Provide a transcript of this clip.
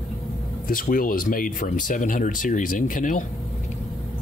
This wheel is made from 700 series Inconel.